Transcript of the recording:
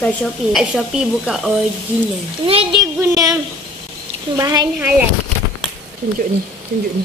Shopee. Shopee bukan original. Ini dia guna bahan halal. Tunjuk ni, tunjuk ni.